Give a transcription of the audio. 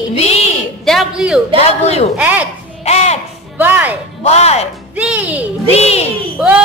V W W X X Y Y Z Z.